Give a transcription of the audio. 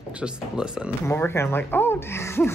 Just listen. I'm over here, I'm like, oh,